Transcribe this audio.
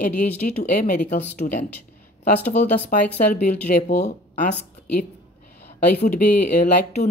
ADHD to a medical student. First of all, the SpiKes are built repo ask if would be like to